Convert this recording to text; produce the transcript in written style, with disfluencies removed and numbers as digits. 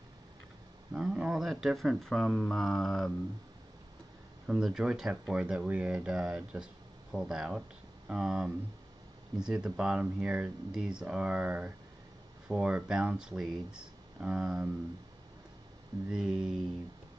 Not all that different from the Joyetech board that we had just pulled out. You can see at the bottom here, these are for bounce leads. The